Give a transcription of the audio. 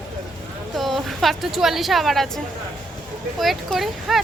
তো 5:44-এ আবার আছে, ওয়েট করি। হ্যাঁ।